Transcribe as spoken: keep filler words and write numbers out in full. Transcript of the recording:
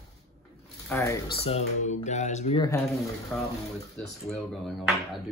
All right, so guys, we are having a problem with this wheel going on. I do.